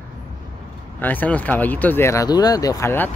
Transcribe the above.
Ahí están los caballitos de herradura, de hojalata.